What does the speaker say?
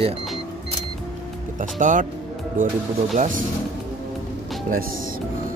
Ya. Kita start 2012 flash.